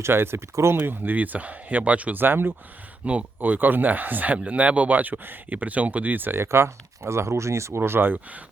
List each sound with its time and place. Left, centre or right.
0.0 s speech: right
0.8 s speech: right
3.1 s speech: right
7.8 s speech: right